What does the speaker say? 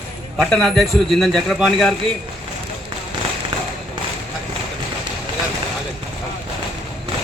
పట్టణ అధ్యక్షులు జిందం చక్రపాణి గారికి.